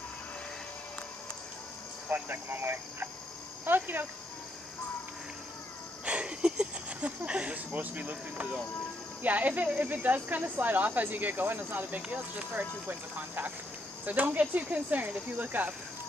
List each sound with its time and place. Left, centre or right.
2.0 s speech: right
6.0 s a sound: centre
9.2 s speech: right
14.0 s speech: right